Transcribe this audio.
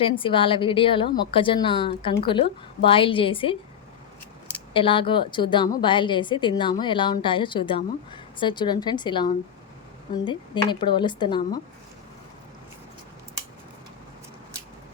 Friends, ఇవాళ వీడియోలో మొక్కజొన్న కంకులు బాయిల్ చేసి ఎలాగో చూద్దాము. బాయిల్ చేసి తిందాము, ఎలా ఉంటాయో చూద్దాము. సో చూడండి ఫ్రెండ్స్, ఇలా ఉంది. దీన్ని ఇప్పుడు ఒలుస్తున్నాము.